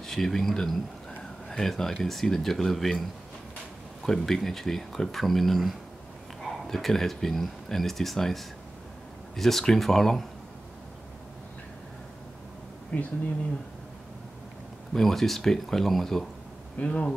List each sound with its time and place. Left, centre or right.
0.0 s speech: centre
4.0 s speech: centre
12.9 s speech: left
15.0 s speech: centre
16.7 s speech: left